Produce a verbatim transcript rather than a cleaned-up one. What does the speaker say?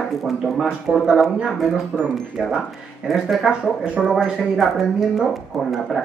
Y cuanto más corta la uña, menos pronunciada. En este caso, eso lo vais a ir aprendiendo con la práctica.